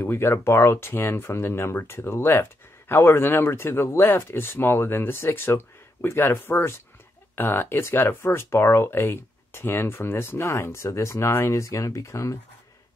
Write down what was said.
We've got to borrow 10 from the number to the left. However, the number to the left is smaller than the 6, so we've got to first, it's got to first borrow a 10 from this 9. So this 9 is going to become